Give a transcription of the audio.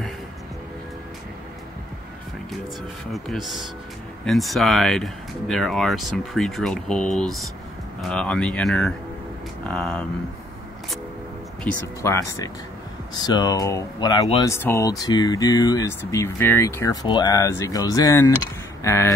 If I get it to focus. Inside, there are some pre-drilled holes on the inner piece of plastic. So what I was told to do is to be very careful as it goes in, as